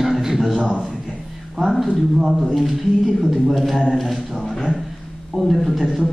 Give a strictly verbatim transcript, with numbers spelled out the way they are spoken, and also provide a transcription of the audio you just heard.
Filosofiche, quanto di un modo empirico di guardare alla storia, onde poter toccare.